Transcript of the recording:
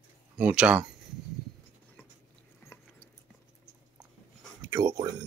もーちゃん。今日はこれで。